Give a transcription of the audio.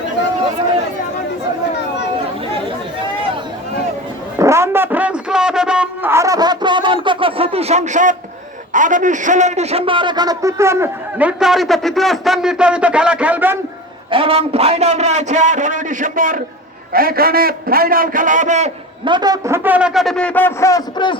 রান্না friends club এবং Arafat Rahman cocoa স্মৃতি সংসদ আগামী 16 ডিসেম্বর এখানে তৃতীয় স্থান নির্ধারিত খেলা খেলবেন এবং ফাইনাল রয়েছে 18 ডিসেম্বর। এখানে ফাইনাল খেলা হবে নাটক football academy versus.